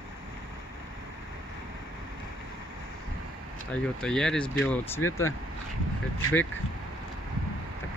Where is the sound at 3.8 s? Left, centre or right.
Centre.